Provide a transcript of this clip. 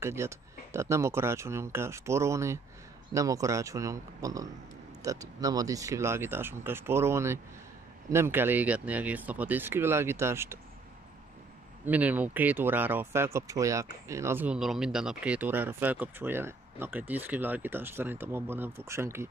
Egyet. Tehát nem a karácsonyon kell spórolni, nem a karácsonyon, mondom, tehát nem a díszkivilágításon kell spórolni, nem kell égetni egész nap a díszkivilágítást, minimum 2 órára felkapcsolják, én azt gondolom, minden nap 2 órára felkapcsolják egy díszkivilágítást, szerintem abban nem fog senki.